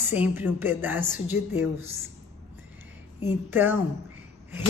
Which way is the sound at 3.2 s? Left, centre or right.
Centre.